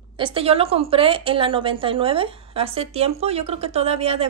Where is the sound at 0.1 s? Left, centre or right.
Centre.